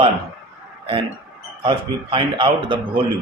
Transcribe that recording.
And first we find out the volume.